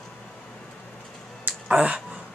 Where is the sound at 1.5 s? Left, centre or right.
Right.